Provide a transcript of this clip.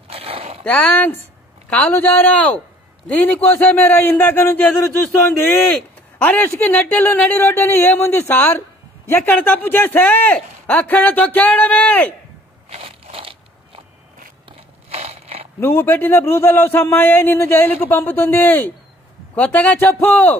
Thanks, కాలు జారావు. దీనికోసమేరా ఇందాక నుంచి ఎదురు చూస్తోంది. అరెస్ట్కి నట్టెలు నడి రోడ్డని ఏముంది సార్? ఎక్కడ తప్పు చేస్తే అక్కడ తొక్కేయడమే. నువ్వు పెట్టిన బ్రూదలో సమ్మాయే నిన్ను జైలుకు పంపుతుంది. కొత్తగా చెప్పు.